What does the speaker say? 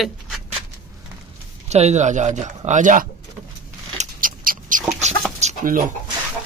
चल इधर आजा, आजा, आजा। लो।